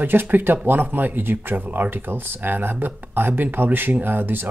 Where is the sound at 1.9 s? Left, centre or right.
Right.